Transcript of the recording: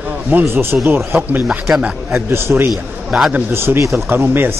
منذ صدور حكم المحكمة الدستورية بعدم دستورية القانون.